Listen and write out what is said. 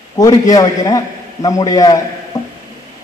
கோரிக்கையாக வைக்கிறேன். நம்முடைய.